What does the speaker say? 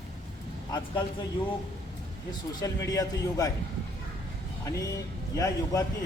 आजकालचं युग हे सोशल मीडियाचं युग आहे आणि या युगातील.